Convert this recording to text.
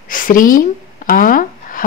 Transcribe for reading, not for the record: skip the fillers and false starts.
శ్రీం ఆ.